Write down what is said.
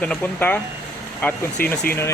Napunta at kung sino-sino na.